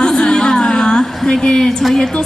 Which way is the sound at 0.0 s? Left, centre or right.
Centre.